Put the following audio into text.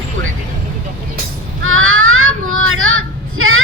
করে দিন। মরণ।